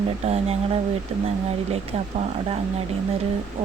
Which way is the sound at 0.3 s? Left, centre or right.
Right.